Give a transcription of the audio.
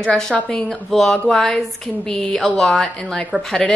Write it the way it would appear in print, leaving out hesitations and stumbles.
Dress shopping vlog wise can be a lot and like repetitive.